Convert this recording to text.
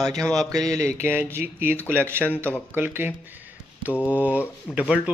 आज हम आपके लिए लेके आए जी ईद कलेक्शन तवक्कल के। तो 22।